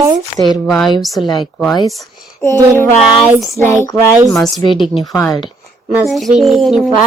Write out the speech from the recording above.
Their wives likewise. Their wives likewise. Must be dignified. Must be dignified.